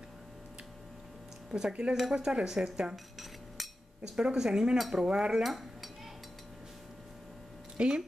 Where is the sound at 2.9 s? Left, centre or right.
Centre.